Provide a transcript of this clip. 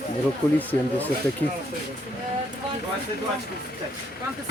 Брокколі 70 такі.